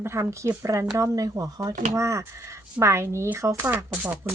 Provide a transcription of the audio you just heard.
มาทำคลิปแรนดอมในหัวข้อที่ว่า บ่ายนี้เขาฝากมาบอกคุณ